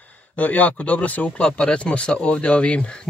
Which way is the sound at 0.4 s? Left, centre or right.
Left.